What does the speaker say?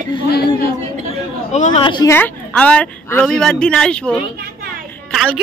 ও মামা আসি, হ্যাঁ, আবার রবিবার দিন আসবো। কালকে।